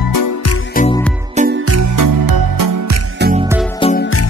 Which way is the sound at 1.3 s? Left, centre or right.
Right.